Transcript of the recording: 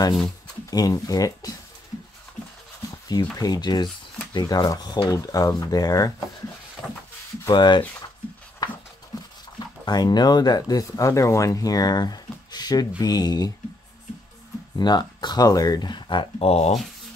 In it. A few pages they got a hold of there. But I know that this other one here should be not colored at all.